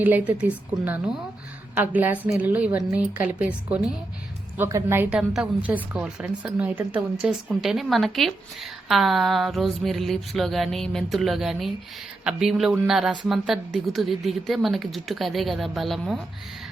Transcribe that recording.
నీళ్ళైతే తీసుకున్నాను. ఆ గ్లాస్ నీళ్ళలో ఇవన్నీ కలిపేసుకొని ఒక నైట్ అంతా ఉంచేసుకోవాలి ఫ్రెండ్స్. నైట్ అంతా ఉంచేసుకుంటేనే మనకి ఆ రోజ్మేరీ లీవ్స్లో కానీ మెంతుల్లో కానీ ఆ బియ్యంలో ఉన్న రసం అంతా దిగుతుంది. దిగితే మనకి జుట్టుకు అదే కదా బలము.